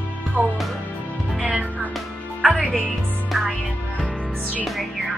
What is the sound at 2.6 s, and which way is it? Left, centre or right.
Music, right.